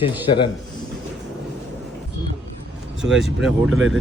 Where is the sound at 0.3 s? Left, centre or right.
Centre.